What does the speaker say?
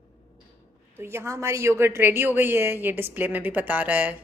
तो यहाँ हमारी योगर्ट रेडी हो गई है, ये डिस्प्ले में भी बता रहा है।